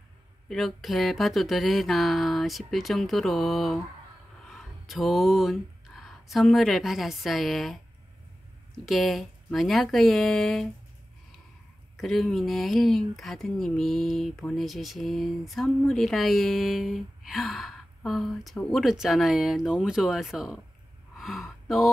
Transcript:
이렇게 봐도 되나 싶을 정도로 좋은 선물을 받았어요. 이게 뭐냐고예? 그루민의 힐링 가든님이 보내주신 선물이라예. 아, 저 울었잖아요. 너무 좋아서.